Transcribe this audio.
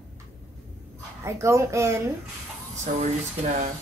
I go in. So we're just gonna.